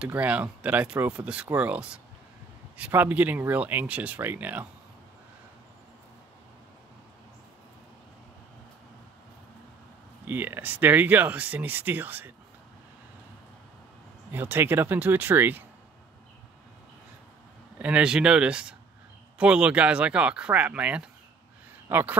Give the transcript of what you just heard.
The ground that I throw for the squirrels. He's probably getting real anxious right now. Yes, there he goes, and he steals it. He'll take it up into a tree. And as you noticed, poor little guy's like, oh crap, man. Oh crap.